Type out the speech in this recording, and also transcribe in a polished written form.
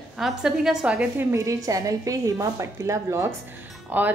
आप सभी का स्वागत है मेरे चैनल पे हेमा पटिला व्लॉग्स। और